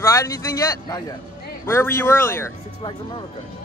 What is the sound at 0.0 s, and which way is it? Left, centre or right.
Speech, centre.